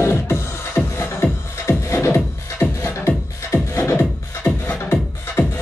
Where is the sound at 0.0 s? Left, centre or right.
Left.